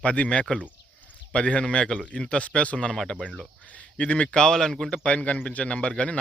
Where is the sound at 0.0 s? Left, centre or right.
Left.